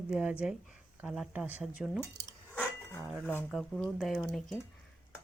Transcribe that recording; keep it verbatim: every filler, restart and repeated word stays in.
দেওয়া যায় কালারটা আসার জন্য, আর লঙ্কা গুঁড়োও দেয় অনেকে।